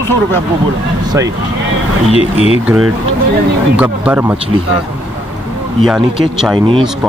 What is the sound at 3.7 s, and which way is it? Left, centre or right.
Speech, centre.